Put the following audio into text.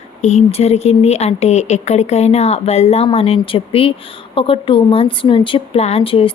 ఏం జరిగింది అంటే ఎక్కడికైనా వెళ్దామని చెప్పి ఒక 2 మంత్స్ నుంచి ప్లాన్ చేస్తూ.